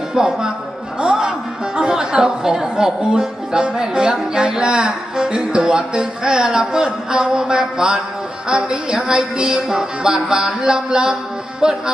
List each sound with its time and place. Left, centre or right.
0.1 s speech: centre
0.9 s music: centre
1.7 s speech: centre
11.6 s music: centre